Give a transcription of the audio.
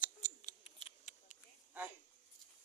Ay.